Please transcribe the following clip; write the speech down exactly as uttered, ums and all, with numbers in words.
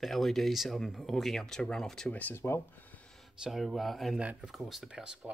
The L E Ds I'm hooking up to Runoff two S as well. So, uh, and that, of course, the power supply.